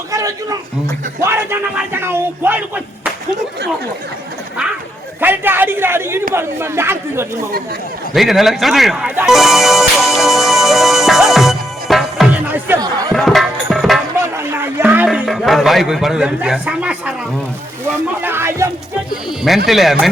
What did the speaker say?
உட்கார வைக்கணும். போற ஜனம் வர ஜனம் உன் கோயிலுக்கு போய் கும்பிட்டு போவோம். கரெக்டா அடிக்கிற அடி இடுப்பு மேல தூக்கி அடிக்கணும். வெயிட் நல்லா சொல்லு. அதான். நான் யாரு? வாய் போய் படகுல பத்தியா? சமாசாரம். உன் ஐயம். மென்டல.